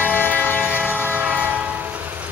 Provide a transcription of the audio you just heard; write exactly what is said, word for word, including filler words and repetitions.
(no speech)